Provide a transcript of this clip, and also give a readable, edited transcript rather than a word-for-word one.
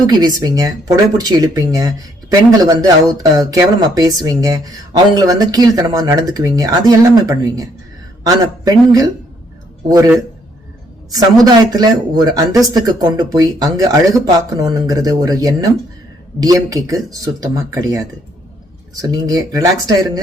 தூக்கி வீசுவீங்க, புடவை பிடிச்சி இழுப்பீங்க, பெண்களை வந்து கேவலமா பேசுவீங்க, அவங்கள வந்து கீழ்த்தனமா நடந்துக்குவீங்க, அது எல்லாமே பண்ணுவீங்க. ஆனா பெண்கள் ஒரு சமுதாயத்துல ஒரு அந்தஸ்துக்கு கொண்டு போய் அங்க அழகு பார்க்கணுங்கிறது ஒரு எண்ணம் டிஎம்கேக்கு சுத்தமா கிடையாது. ஸோ நீங்க ரிலாக்ஸ்டா இருங்க.